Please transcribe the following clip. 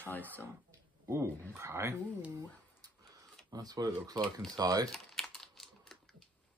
Try some. Ooh, okay. Ooh. That's what it looks like inside.